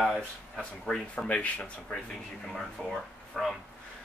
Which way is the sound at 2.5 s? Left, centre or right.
Centre.